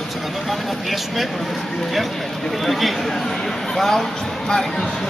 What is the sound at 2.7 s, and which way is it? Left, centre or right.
Speech, centre.